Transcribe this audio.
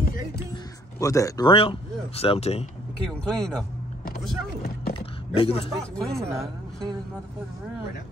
18? What's that? The rim? Yeah. 17. You keep them clean though. For sure. Bigger. That's clean now. Clean this motherfucking rim.